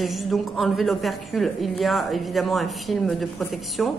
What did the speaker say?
J'ai juste donc enlevé l'opercule. Il y a évidemment un film de protection.